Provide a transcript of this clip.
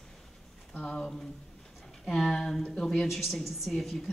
And it'll be interesting to see if you can